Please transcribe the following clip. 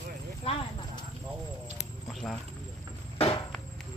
Hlab.